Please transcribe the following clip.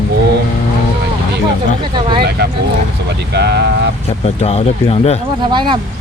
ผมสวัสดีครับขอบคุณหลายครับผม สวัสดีครับ แคปหน้าจอเอาเด้อพี่น้องเด้อ เอามาถวายน้ำ